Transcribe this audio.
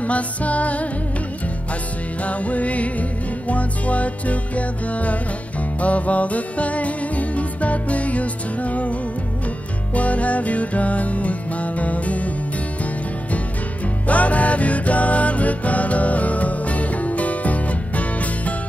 My side, I see how we once were together. Of all the things that we used to know, what have you done with my love? What have you done with my love?